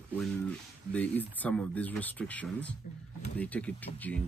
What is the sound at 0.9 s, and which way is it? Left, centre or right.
Speech, centre.